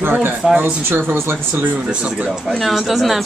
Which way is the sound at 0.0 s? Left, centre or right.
Right.